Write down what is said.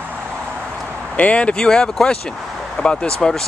And if you have a question about this motorcycle,